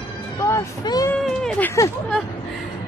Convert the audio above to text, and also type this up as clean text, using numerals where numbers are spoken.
¡Por fin!